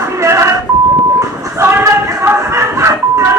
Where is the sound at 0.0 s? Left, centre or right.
Right.